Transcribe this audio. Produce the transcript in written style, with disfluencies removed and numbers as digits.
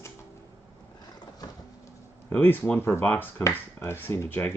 At least one per box comes. I've seen a